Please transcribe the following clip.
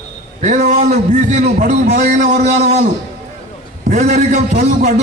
పేదవాళ్ళు, బీసీలు, బడుగు బలహీన వర్గాల వాళ్ళు పేదరికం చదువుకు అడ్డు.